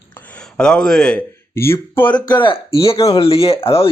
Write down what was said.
அதாவது இப்போ இருக்கிற இயக்குநர்கள்லேயே, அதாவது